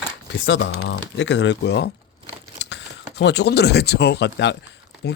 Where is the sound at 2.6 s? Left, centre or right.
Left.